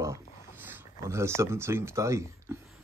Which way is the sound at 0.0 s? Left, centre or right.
Centre.